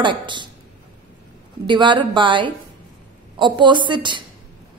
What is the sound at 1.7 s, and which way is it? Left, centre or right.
A woman's voice, centre.